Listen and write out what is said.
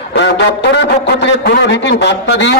দপ্তরের পক্ষ থেকে কোনো রিটিন বার্তা দিই।